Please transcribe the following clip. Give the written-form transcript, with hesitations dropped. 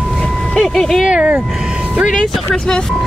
Here. 3 days till Christmas.